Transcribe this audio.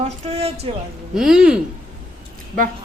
নষ্ট হয়ে যাচ্ছে। বাহ।